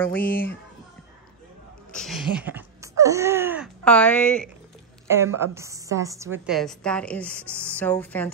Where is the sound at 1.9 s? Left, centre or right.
Centre.